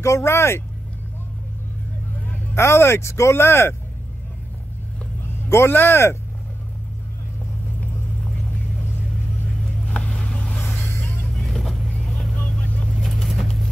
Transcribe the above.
Go right. Alex, go left. Go left.